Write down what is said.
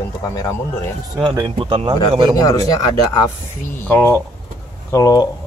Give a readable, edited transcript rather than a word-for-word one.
Untuk kamera mundur ya. Harusnya ada inputan lagi kamera Berarti ini mundur harusnya ada AV. Kalau